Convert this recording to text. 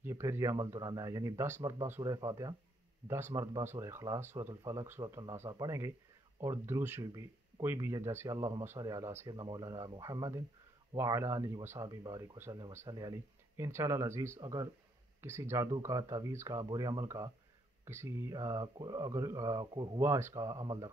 ये फिर ये अमल दोहराना है, यानी 10 मरतबा सूरह फ़ातिहा, 10 मरतबा सूरह इखलास, सूरतुल फ़लक, सूरतुल नास पढ़ेंगे और दुरूद शरीफ भी कोई भी है, जैसे अल्लाहुम्मा सल्ली अला सय्यिदना मौलाना मुहम्मदिन व अला आलिहि व सहबिहि बारिक वसल्लम वसल्लम अलैहि। इंशाअल्लाह अज़ीज़ अगर किसी जादू का, तावीज़ का, बुरे अमल का किसी अगर को हुआ इसका अमल।